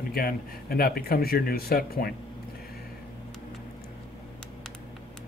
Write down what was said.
Again, and that becomes your new set point.